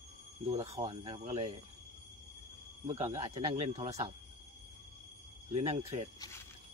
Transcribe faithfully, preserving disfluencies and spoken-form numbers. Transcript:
ดูละครนะครับก็เลย เมื่อก่อนก็อาจจะนั่งเล่นโทรศัพท์ หรือนั่งเทรด